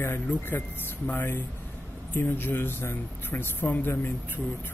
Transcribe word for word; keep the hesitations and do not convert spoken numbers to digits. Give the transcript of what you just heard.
I look at my images and transform them into.